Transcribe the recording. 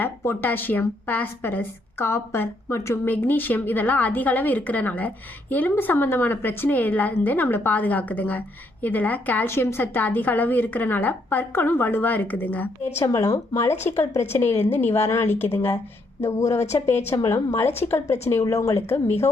Potassium, phosphorus, copper மற்றும் magnesium இதெல்லாம் அதிக அளவு இருக்கிறனால எலும்பு சம்பந்தமான பிரச்சனையிலேருந்து நம்மளை பாதுகாக்குதுங்க. இதில் கால்சியம் சத்து அதிக அளவு இருக்கிறனால பற்களும் வலுவாக இருக்குதுங்க. பேரிச்சம்பழம் மலச்சிக்கல் பிரச்சனையிலேருந்து நிவாரணம் அளிக்குதுங்க. இந்த ஊற வச்ச பேரிச்சம்பழம் மலச்சிக்கல் பிரச்சனை உள்ளவங்களுக்கு மிகவும்